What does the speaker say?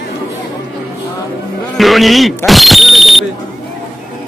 NANI?